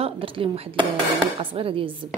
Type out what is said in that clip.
درت لهم واحد المعلقة صغيرة ديال الزبدة.